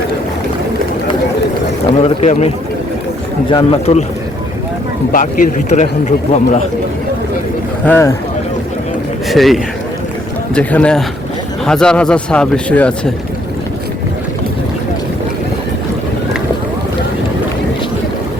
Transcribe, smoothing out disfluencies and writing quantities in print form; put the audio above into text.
আমাদেরকে আমি জান্নাতুল বাকির ভিতরে এখন ঢুকবো আমরা। হ্যাঁ, সেই যেখানে হাজার হাজার সাহাবী শুয়ে আছে।